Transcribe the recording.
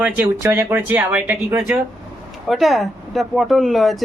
করেছে, উচ্ছে ভাজা করেছে, আবার এটা কি করেছো? ওটা এটা পটল আছে।